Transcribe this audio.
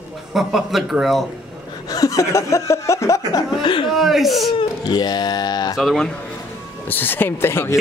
The grill. Nice. Yeah. This other one? It's the same thing.